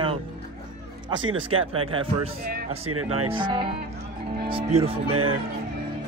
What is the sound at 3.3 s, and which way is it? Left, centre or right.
A man's voice, centre.